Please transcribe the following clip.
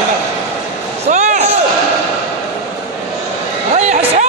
صح. ريح سعود.